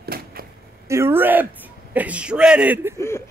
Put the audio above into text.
It ripped! It shredded!